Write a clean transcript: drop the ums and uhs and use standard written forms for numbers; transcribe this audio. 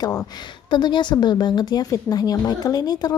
Tentunya sebel banget ya fitnahnya Michael ini.